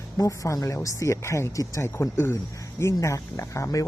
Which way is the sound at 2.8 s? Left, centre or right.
Left.